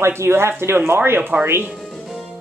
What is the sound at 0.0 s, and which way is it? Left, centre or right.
A woman's voice, right.